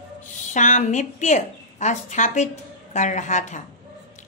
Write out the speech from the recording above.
सामीप्य स्थापित कर रहा था।